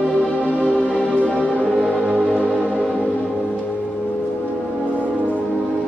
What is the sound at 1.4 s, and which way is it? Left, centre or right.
Music, right.